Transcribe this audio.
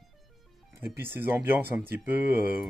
Et puis ces ambiances un petit peu.